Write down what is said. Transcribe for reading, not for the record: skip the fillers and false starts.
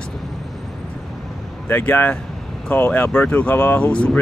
That guy called Alberto Carvalho, Super.